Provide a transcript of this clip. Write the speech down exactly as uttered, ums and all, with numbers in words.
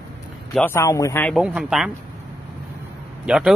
Vỏ sau mười hai bốn hai tám, vỏ trước.